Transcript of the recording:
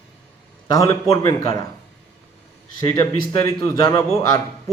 তাহলে পড়বেন কারা সেইটা বিস্তারিত জানাবো। আর।